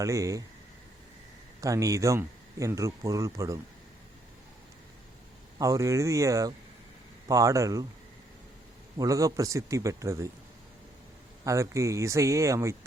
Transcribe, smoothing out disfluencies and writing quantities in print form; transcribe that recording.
கணிதம் என்று பொருள்படும். அவர் எழுதிய பாடல் உலக பிரசித்தி பெற்றது. அதற்கு இசையே அமைத்து.